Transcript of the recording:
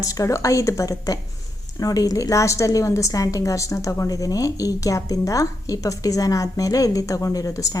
ಆರ್ಚ್ಗಳು 5 ಬರುತ್ತೆ. ನೋಡಿ, ಇಲ್ಲಿ ಲಾಸ್ಟಲ್ಲಿ ಒಂದು ಸ್ಲ್ಯಾಂಟಿಂಗ್ ಆರ್ಚ್ನ ತಗೊಂಡಿದ್ದೀನಿ. ಈ ಗ್ಯಾಪಿಂದ ಈ ಪಫ್ ಡಿಸೈನ್ ಆದಮೇಲೆ ಇಲ್ಲಿ ತಗೊಂಡಿರೋದು.